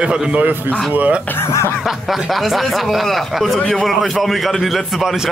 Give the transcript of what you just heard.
Hat eine neue Frisur. Was willst du, Bruder? Und ihr wundert euch, warum wir gerade in die letzte Bar nicht